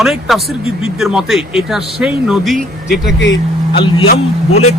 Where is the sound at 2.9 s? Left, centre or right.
Left.